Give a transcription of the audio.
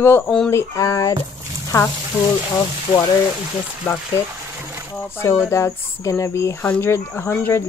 We'll only add half full of water in this bucket. So that's gonna be 100